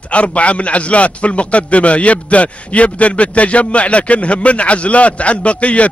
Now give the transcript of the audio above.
أربعة منعزلات في المقدمة، يبدأ بالتجمع لكنهم منعزلات عن بقية.